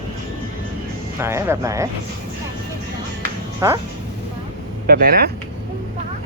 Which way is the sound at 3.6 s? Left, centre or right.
Centre.